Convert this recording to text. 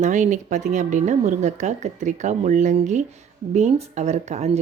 நான் இன்றைக்கி பார்த்தீங்க அப்படின்னா முருங்கைக்காய், கத்திரிக்காய், முள்ளங்கி, பீன்ஸ், அவரைக்காய் 5.